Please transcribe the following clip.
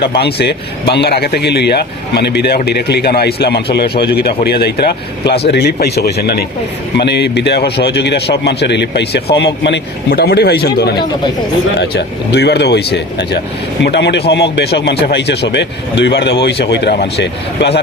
বাংছে, bunker আগে থেকে লইয়া মানে বিধায়ক ডিরেক্টলি কেন আইসলা, মানুষের লগে সহযোগিতা করিয়া যাইতরা, প্লাস রিলিফ পাইছে কইছেন না নি? মানে বিধায়কের সহযোগিতা সব মানুষের রিলিফ পাইছে, কম মানে মোটামুটি পাইছেন তো না নি? আচ্ছা, দুইবার দেবো হইছে। আচ্ছা, মোটামুটি কমক বেশক মানুষে পাইছে সবে, দুইবার দেবো হইছে কইতরা মানুষে, প্লাস।